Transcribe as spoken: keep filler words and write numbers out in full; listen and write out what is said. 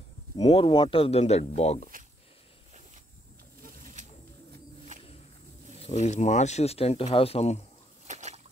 More water than that bog. So these marshes tend to have some